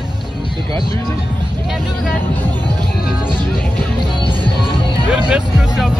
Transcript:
Det er godt lys, ikke? Jamen, du vil godt. Det er det bedste kys, jeg har.